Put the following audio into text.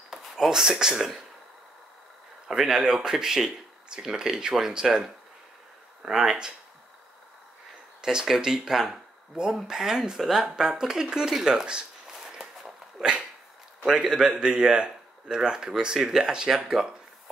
All six of them. I've written a little crib sheet so you can look at each one in turn. Right. Tesco deep pan. £1 for that bag. Look how good it looks. When I get the wrapper, we'll see if they actually have got.